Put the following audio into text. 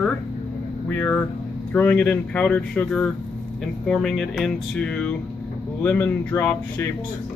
We are throwing it in powdered sugar and forming it into lemon drop shaped.